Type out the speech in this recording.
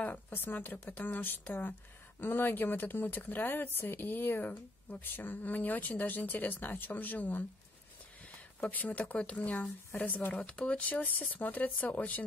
Посмотрю, потому что многим этот мультик нравится, и, в общем, мне очень даже интересно, о чем же он. В общем, вот такой вот у меня разворот получился. Смотрится очень.